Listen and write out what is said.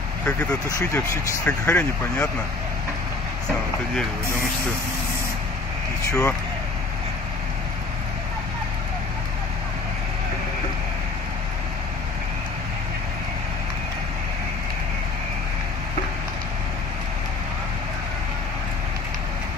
Как это тушить, вообще, честно говоря, непонятно. На самом-то деле, потому что... И чё?